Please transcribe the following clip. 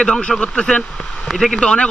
ধ্বংস করতেছেন, এটা কিন্তু অনেক।